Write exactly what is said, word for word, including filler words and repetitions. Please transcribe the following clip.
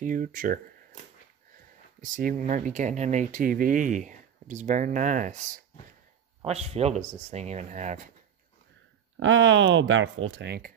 Future. You see, we might be getting an A T V, which is very nice. How much fuel does this thing even have? Oh, about a full tank.